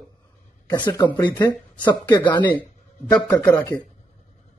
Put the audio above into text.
Cassette company थे, सबके गाने डब कर कर आके।